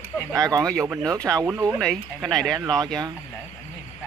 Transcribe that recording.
À, còn cái vụ bình nước sao quýnh uống đi, cái này để anh lo cho.